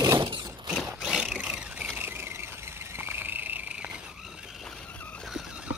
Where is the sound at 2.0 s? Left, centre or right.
Right.